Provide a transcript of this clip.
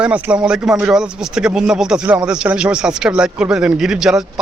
আসসালামু আলাইকুম, আমি রয়্যাল স্পোর্টস থেকে মুন্না বলতেছিলাম। আমাদের চ্যানেল সবাই সাবস্ক্রাইব লাইক করবেন। দেখেন গরিব যারা।